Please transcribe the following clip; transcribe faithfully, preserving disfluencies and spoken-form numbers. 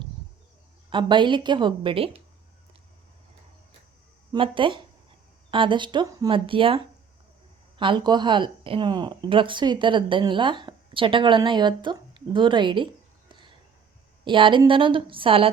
ಆ ಬೈಲಿಕ್ಕೆ ಹೋಗಬೇಡಿ. ಮತ್ತು ಆದಷ್ಟು ಮದ್ಯ, ಆಲ್ಕೋಹಾಲ್, ಏನು ಡ್ರಗ್ಸು ಈ ಥರದ್ದನ್ನೆಲ್ಲ ಚಟಗಳನ್ನು ಇವತ್ತು ದೂರ ಇಡಿ. ಯಾರಿಂದನೂ ಸಾಲ.